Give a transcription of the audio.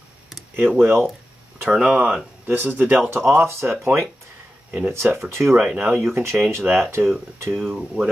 It will turn on. This is the delta off set point, and it's set for 2 right now. You can change that to